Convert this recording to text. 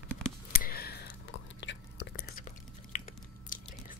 I'm going to try out this brush. It is.